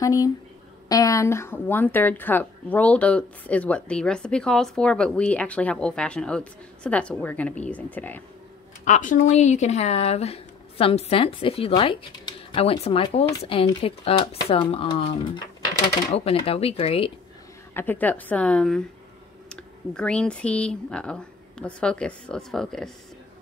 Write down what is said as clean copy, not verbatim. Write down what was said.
Honey. And 1/3 cup rolled oats is what the recipe calls for, but we actually have old-fashioned oats, so that's what we're going to be using today. Optionally, you can have some scents if you'd like. I went to Michael's and picked up some, if I can open it, that would be great. I picked up some green tea. Uh-oh, let's focus, let's focus.